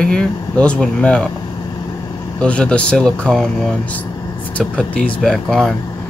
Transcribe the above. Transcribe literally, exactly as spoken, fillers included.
Here, those would melt. Those are the silicone ones to put these back on.